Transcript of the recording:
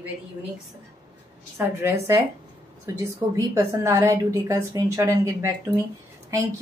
Very unique सा dress है। सो जिसको भी पसंद आ रहा है, do take a screenshot and get back to me. Thank you.